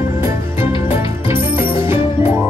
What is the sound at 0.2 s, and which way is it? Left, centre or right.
Music, centre.